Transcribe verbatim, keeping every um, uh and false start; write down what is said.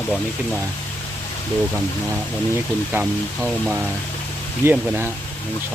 บ่อนี้ขึ้นมา ดูกันนะฮะวันนี้คุณกรรมเข้ามา เยี่ยมกันนะฮะ